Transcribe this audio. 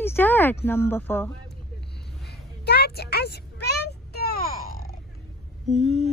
Is that number 4? That's a spinner.